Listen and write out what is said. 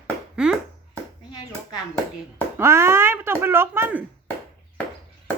หืม ไม่ใช่โลกลางเบิดเด่น ว้ายบ่ต้องไปลกมัน